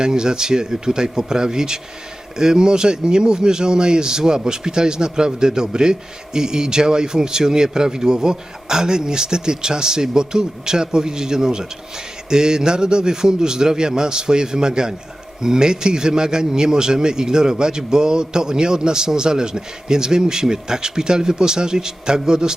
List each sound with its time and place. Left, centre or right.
0.0 s speech: right